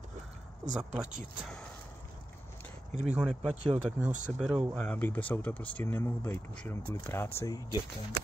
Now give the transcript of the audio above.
Zaplatit. Kdybych ho neplatil, tak mi ho seberou a já bych bez auta prostě nemohl být, už jenom kvůli práci, dětem.